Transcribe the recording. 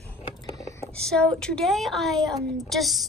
So today I just